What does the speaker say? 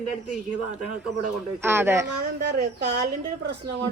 അടുത്ത് ഇരിക്കുന്ന പാത്രങ്ങളൊക്കെ ഇവിടെ കൊണ്ടുപോയി. അതെ. എന്താ അറിയോ, കാലിന്റെ ഒരു പ്രശ്നം.